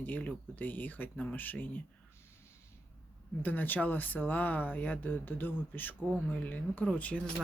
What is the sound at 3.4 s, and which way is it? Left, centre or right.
Speech, left.